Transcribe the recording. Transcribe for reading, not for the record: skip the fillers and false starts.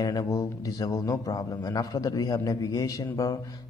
Enable, disable, no problem. And after that we have navigation bar.